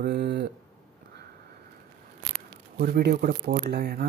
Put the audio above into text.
ஒரு வீடியோ கூட போடல. ஏன்னா